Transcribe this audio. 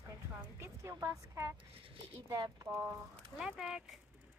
Skończyłam piec kiełbaskę i idę po chlebek.